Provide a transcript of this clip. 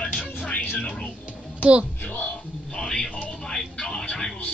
Two Freddy's in the room. Cool. Sure. Bonnie, oh my God, I will.